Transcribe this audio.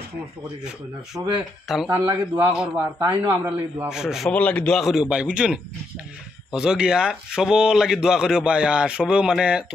সমস্ত করি গেছইন। আর সবে তান লাগি দোয়া করবা, আর তাইনও আমরার লাগি দোয়া করবা। সবর লাগি দোয়া করিও ভাই, বুঝছো নি? হজো গিয়া সবর লাগি দোয়া করিও ভাই, আর সবেও মানে।